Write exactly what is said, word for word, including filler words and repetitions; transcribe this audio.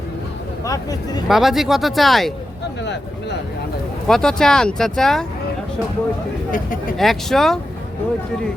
বাবাজি কত চাই? কত চান চাচা? একশো।